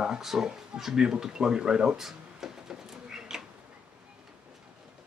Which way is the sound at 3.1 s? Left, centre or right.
Centre.